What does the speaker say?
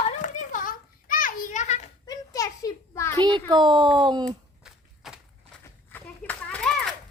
ลูกที่สองได้อีกแล้วค่ะเป็น70 บาท ขี้โกง 70 บาทแล้ว